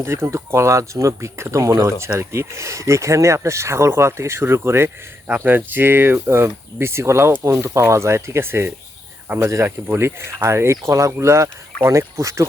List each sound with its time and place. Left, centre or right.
0.0 s speech: right